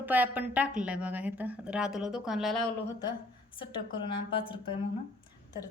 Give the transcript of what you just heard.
रुपया पण टाकलाय बघा इथं. राधूला दुकानला लावलं होतं सुट्ट करून आणि 5 रुपये म्हणून. तर.